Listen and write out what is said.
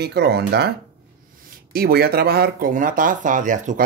Microondas y voy a trabajar con una taza de azúcar.